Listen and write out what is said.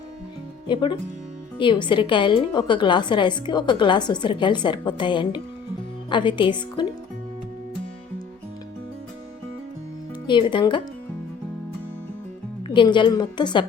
ఇప్పుడు ఈ ఉసిరికాయల్ని ఒక గ్లాసు రైస్కి ఒక గ్లాసు ఉసిరికాయలు సరిపోతాయండి. అవి తీసుకుని ఈ విధంగా గింజలు మొత్తం.